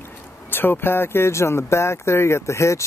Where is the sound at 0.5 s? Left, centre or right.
Left.